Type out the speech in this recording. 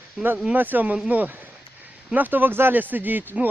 На цьому, ну, на автовокзалі сидіть, ну.